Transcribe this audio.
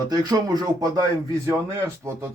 Та якщо ми вже впадаємо в візіонерство, то